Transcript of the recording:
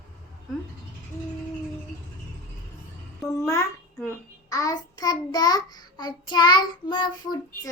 Mamma, आज थंड चार मग.